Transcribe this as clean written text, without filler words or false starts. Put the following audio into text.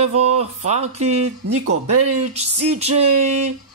Тревор, Франклин, Нико Белич, CJ.